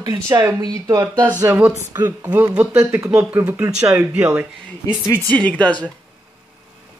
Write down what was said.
Выключаю монитор, даже вот этой кнопкой выключаю белый. И светильник даже.